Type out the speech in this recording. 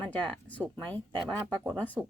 มันจะสุกไหม แต่ว่าปรากฏว่าสุก